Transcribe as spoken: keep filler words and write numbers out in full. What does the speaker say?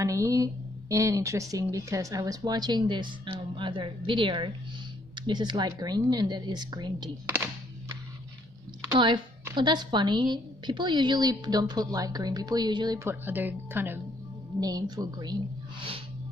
Funny and interesting because I was watching this um, other video. This is light green and that is green deep. Oh, I, well, that's funny. People usually don't put light green. People usually put other kind of name for green.